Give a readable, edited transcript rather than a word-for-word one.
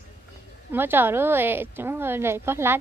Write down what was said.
Mới trò đó chúng để có lá.